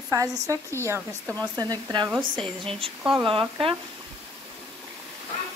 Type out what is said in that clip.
Faz isso aqui, ó, que eu estou mostrando aqui pra vocês. A gente coloca.